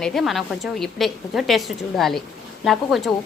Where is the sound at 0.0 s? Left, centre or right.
Centre.